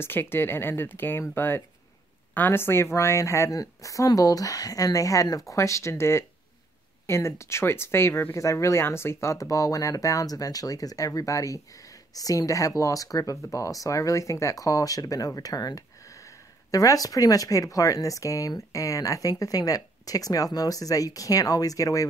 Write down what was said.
Kicked it and ended the game. But honestly, if Ryan hadn't fumbled and they hadn't have questioned it in the Detroit's favor, because I really honestly thought the ball went out of bounds eventually because everybody seemed to have lost grip of the ball. So I really think that call should have been overturned. The refs pretty much played a part in this game, and I think the thing that ticks me off most is that you can't always get away